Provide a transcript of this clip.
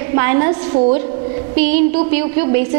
Minus 4 p into p cube basis.